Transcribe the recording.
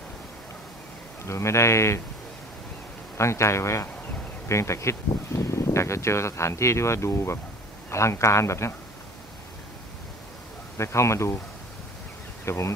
โดยไม่ได้ ตั้งใจไว้อะ เพียงแต่คิด อยากจะเจอสถานที่ที่ว่าดูแบบอลังการแบบนี้ ได้เข้ามาดู เดี๋ยวผม